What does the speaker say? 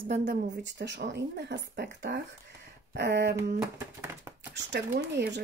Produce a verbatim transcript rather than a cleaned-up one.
Będę mówić też o innych aspektach, um, szczególnie jeżeli